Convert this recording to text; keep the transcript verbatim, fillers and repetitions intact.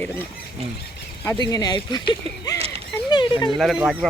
അതിങ്ങനെ ആയിപ്പോയി. എല്ലാവരും ട്രാക്ക്.